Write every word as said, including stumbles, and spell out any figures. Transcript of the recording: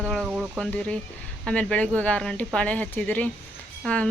ಉಳ್ಕೊಂಡ್ವಿ ರೀ. ಆಮೇಲೆ ಬೆಳಗ್ಗೆ ಹೋಗಿ ಆರು ಗಂಟೆ ಪಾಳೆ ಹಚ್ಚಿದ್ರಿ.